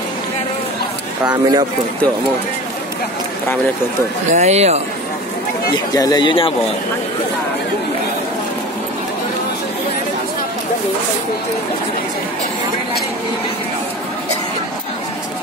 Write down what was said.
Ramene bodo omong. Ramene bodo. Lah iya. Ya lah yo nyapa.